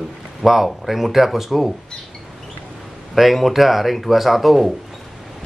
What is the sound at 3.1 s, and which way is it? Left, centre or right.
Speech, centre.